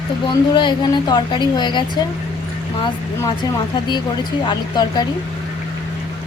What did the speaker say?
তো বন্ধুরা, এখানে তরকারি হয়ে গেছে। মাছের মাথা দিয়ে করেছি আলুর তরকারি।